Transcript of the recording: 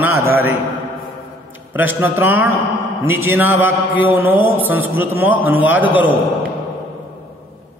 આધારે. પ્રશ્ન 3, નીચેના વાક્યોનો સંસ્કૃતમાં અનુવાદ કરો.